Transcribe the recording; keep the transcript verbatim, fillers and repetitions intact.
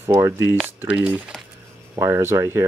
for these three wires right here.